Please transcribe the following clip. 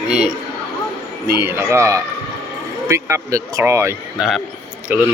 นี่ นี่แล้วก็ pick up the coin นะครับกรุณา